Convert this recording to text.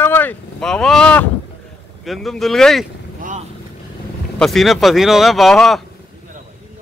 भाई बाबा गंदम धुल गई, पसीने पसीने हो गए बाबा।